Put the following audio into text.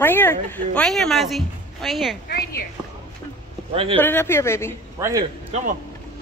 Right here. Right here, Mozzie. Right here. Right here. Right here. Put it up here, baby. Right here. Come on.